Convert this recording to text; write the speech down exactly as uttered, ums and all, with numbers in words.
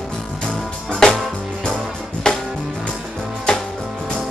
(no speech)